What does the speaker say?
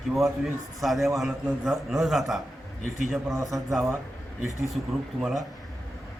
की बाबा तुम्ही साध्या वाहनातनं न जाता एसटीच्या प्रवासात जावा, एसटी सुखरूप तुम्हाला.